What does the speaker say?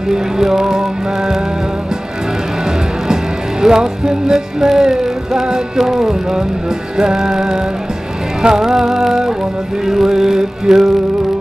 Be your man. Lost in this maze, I don't understand. I wanna be with you.